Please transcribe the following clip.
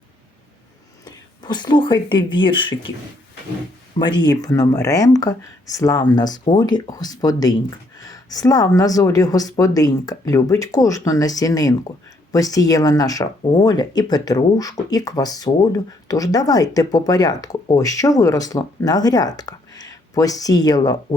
Послухайте віршики Марії Пономаренка «Славна з Олі господинька». Славна з Олі господинька, любить кожну насінинку. Посіяла наша Оля і петрушку, і квасолю, тож давайте по порядку, ось що виросло на грядках. Посіяла.